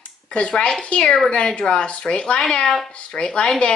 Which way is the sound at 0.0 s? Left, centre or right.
Left.